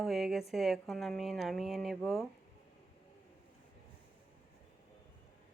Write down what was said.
হয়ে গেছে, এখন আমি নামিয়ে নেব।